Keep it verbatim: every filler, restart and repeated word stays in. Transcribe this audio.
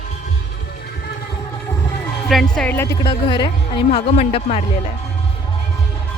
Front साईडला तिकडं घर आहे आणि मागं मंडप मारलेला आहे.